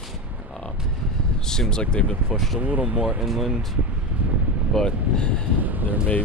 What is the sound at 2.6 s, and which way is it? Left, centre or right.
Speech, right.